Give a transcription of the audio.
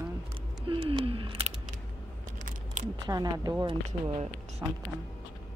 Turn that door into a something.